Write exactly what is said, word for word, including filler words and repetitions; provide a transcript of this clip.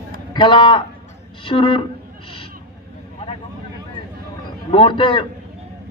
খেলা শুরুর মুহূর্তে।